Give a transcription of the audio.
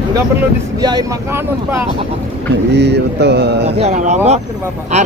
Nggak perlu disediain makanan, Pak. Iya betul. Tapi orang Lombok.